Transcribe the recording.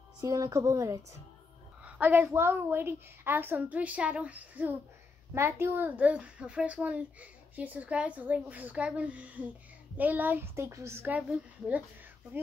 See you in a couple minutes. Alright guys, while we're waiting, I have some 3 shout outs to Matthew, the first one. He subscribed, so thank you for subscribing. Layla, thank you for subscribing.